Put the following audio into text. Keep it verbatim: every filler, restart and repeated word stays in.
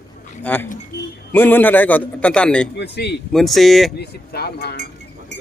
อ่ะหมื่นหมื่นเท่าไหร่ก็ตันๆนี่ หมื่นสี่ หมื่นสี่ นี่สิบสามหา